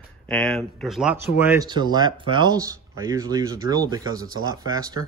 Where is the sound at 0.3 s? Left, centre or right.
Centre.